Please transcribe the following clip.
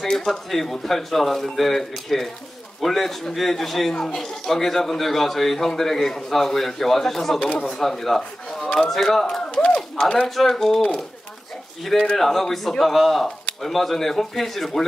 생일 파티 못할 줄 알았는데 이렇게 몰래 준비해주신 관계자분들과 저희 형들에게 감사하고 이렇게 와주셔서 너무 감사합니다. 제가 안 할 줄 알고 기대를 안 하고 있었다가 얼마 전에 홈페이지를 몰래